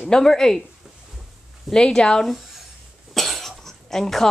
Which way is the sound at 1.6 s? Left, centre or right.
Centre.